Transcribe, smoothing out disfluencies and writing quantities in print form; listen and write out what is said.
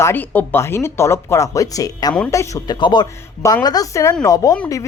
গাড়ি ও বাহিনী তলব করা হয়েছে, এমনটাই সূত্রের খবর। বাংলাদেশ সেনার নবম।